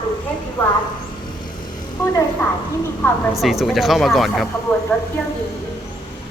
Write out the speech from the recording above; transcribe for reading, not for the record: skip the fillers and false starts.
กรุงเทพวิวัฒน์ ผู้โดยสารที่มีความประสงค์ 40จะเข้ามาก่อนครับ ขบวนรถเที่ยวนี้